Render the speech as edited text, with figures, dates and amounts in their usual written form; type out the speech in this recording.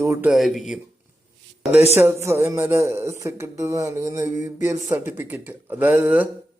ബുദ്ധിമുട്ടായിരിക്കും. തദ്ദേശ സ്വയംഭരണ സെക്രട്ടറി നൽകുന്ന BPL certificate, അതായത്.